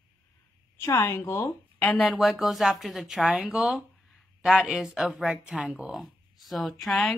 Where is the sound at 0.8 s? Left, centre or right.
Left.